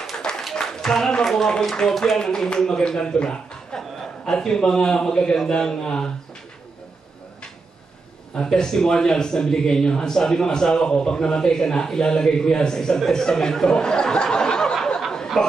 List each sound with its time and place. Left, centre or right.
0.1 s a sound: centre
1.6 s speech: centre
8.4 s speech: centre